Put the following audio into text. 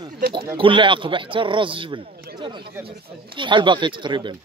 كل عقبه حتى راس الجبل. شحال باقي تقريبا؟